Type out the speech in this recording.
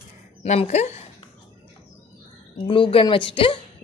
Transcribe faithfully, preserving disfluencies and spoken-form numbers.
നമുക്ക് glue gun വെച്ചിട്ട്.